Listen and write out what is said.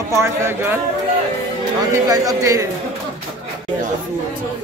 So far, so good. I'll keep you guys updated.